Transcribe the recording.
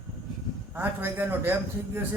8 વાગ્યાનો ટાઈમ થઈ ગયો છે.